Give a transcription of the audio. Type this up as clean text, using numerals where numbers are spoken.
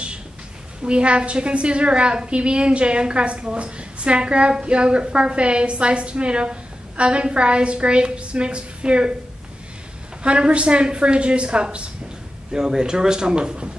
We have chicken Caesar wrap, PB&J Uncrustables, snack wrap, yogurt parfait, sliced tomato, oven fries, grapes, mixed fruit, 100% fruit juice cups. There will be a tourist tombola.